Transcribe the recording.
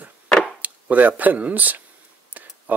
With our pins,